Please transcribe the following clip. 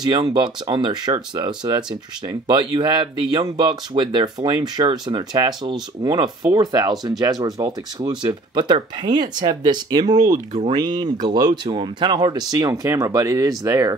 Young Bucks on their shirts, though, so that's interesting. But you have the Young Bucks with their flame shirts and their tassels, 1 of 4,000, Jazwares Vault exclusive. But their pants have this emerald green glow to them. Kind of hard to see on camera, but it is there.